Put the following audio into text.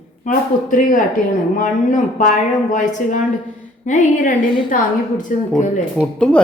നിങ്ങളെ പുത്രി കാട്ടിയാണ് മണ്ണും പഴവും കുഴച്ചുകാണ്ട് ഞാൻ ഈ രണ്ടിനെയും താങ്ങി പിടിച്ച് നിൽക്കല്ലേ. പുട്ടും.